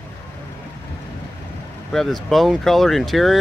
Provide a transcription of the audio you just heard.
We have this bone colored interior.